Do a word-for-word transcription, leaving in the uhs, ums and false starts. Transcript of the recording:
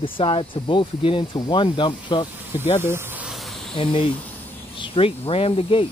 Decide to both get into one dump truck together, and they straight rammed the gate.